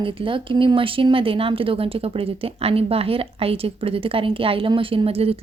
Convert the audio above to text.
सांगितलं की मी मशीनमध्ये ना आमच्या दोघांचे कपडे धुते आणि बाहेर आईचे कपडे धुते, कारण की आईला मशीनमधले धुतले.